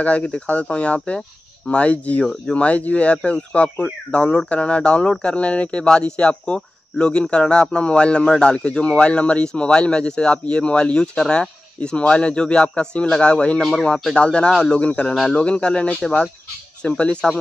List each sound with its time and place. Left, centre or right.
0.0 s speech: left
13.6 s speech: centre
14.1 s speech: left